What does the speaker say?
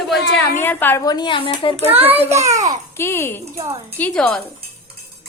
বলছে আমি আর পারবো নি, আমাকে এরপর খেতে কি? জল। কি জল?